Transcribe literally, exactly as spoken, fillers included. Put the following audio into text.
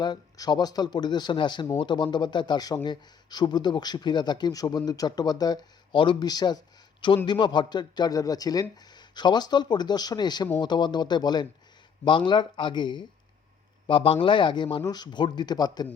সভাস্থল পরিদর্শনে আসেন মমতা বন্দ্যোপাধ্যায়, তার সঙ্গে সুব্রত বক্সী, ফিরহাদ হাকিম, শোভনদেব চট্টোপাধ্যায়, অরূপ বিশ্বাস, চন্দ্রিমা ভট্টাচার্যরা ছিলেন। সভাস্থল পরিদর্শনে এসে মমতা বন্দ্যোপাধ্যায় বলেন, বাংলার আগে বা বাংলায় আগে মানুষ ভোট দিতে পারতেন না।